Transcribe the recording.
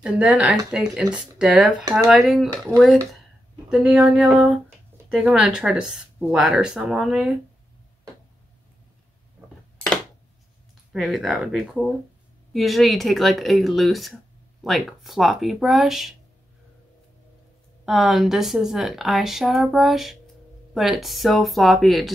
And then I think instead of highlighting with the neon yellow, I think I'm going to try to splatter some on me. Maybe that would be cool. Usually you take like a loose, like floppy brush. This is an eyeshadow brush, but it's so floppy it just